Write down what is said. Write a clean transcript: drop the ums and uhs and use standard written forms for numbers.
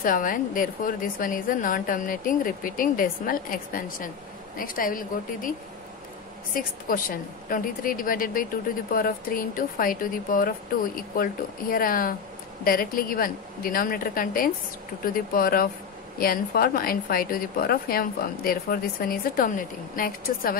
7. Therefore this one is a non-terminating repeating decimal expansion. Next I will go to the sixth question. 23 divided by 2 to the power of 3 into 5 to the power of 2 equal to, here directly given denominator contains 2 to the power of n form and 5 to the power of m form. Therefore this one is a terminating. Next 7.